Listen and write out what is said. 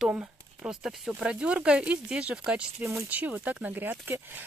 Просто все продергаю. И здесь же в качестве мульчи вот так на грядке.